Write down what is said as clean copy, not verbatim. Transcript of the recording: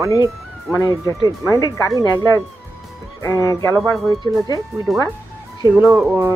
অনেক মানে মানে গাড়ি না, এগুলা গেলবার হয়েছিল যে কুইডোগা, সেগুলো।